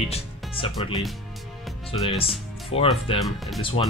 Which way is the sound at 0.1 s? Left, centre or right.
Centre.